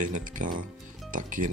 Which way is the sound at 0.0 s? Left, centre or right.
Right.